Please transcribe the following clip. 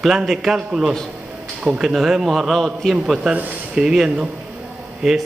Plan de cálculos con que nos hemos ahorrado tiempo estar escribiendo es.